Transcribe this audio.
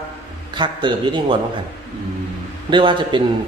คักเติบอยู่ที่งวดว่าหั่น หรือว่าจะเป็น